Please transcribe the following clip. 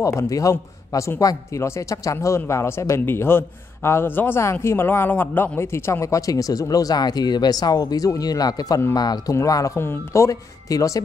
Ở phần phía hông và xung quanh thì nó sẽ chắc chắn hơn và nó sẽ bền bỉ hơn. Rõ ràng khi mà loa nó hoạt động ấy thì trong cái quá trình sử dụng lâu dài thì về sau ví dụ như là cái phần mà thùng loa nó không tốt ấy, thì nó sẽ.